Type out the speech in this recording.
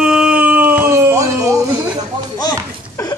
Oh.